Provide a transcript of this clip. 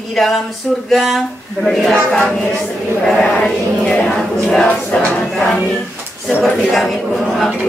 Di dalam surga, berilah kami rezeki pada hari ini dan ampunilah kesalahan kami, seperti kami pun mengampuni.